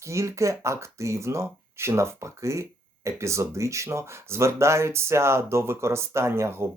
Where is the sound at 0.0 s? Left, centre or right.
Right.